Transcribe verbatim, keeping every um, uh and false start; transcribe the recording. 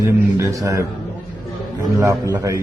मुंडे साहेब यांना आपल्याला काही.